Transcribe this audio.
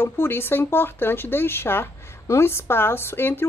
Então, por isso é importante deixar um espaço entre